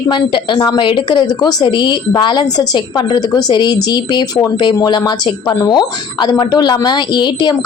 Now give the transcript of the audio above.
நாம் எடுக்கிறதுக்கும் சரி, பேலன்ஸை செக் பண்ணுறதுக்கும் சரி, ஜிபே, ஃபோன்பே மூலமாக செக் பண்ணுவோம். அது மட்டும் இல்லாமல் ஏடிஎம்.